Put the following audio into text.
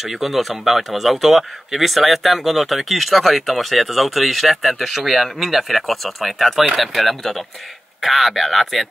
Hogy gondoltam, behagytam az autóba, ugye visszalejöttem, gondoltam, hogy ki is takarítom most egyet az autóba, és rettentő sok ilyen mindenféle kacat van itt. Tehát van itt például, mutatom, kábel, látod, ilyen.